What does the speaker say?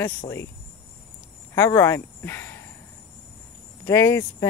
Honestly. However, today's been.